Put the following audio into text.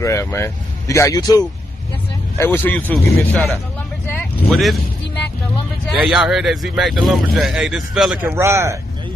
Man. You got YouTube? Yes, sir. Hey, what's your YouTube? Give me a shout out. The Lumberjack. What is it? Z-Mac the Lumberjack. Yeah, y'all heard that Z-Mac the Lumberjack. Hey, this fella can ride.